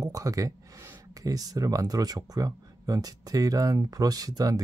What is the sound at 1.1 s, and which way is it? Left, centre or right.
Speech, right.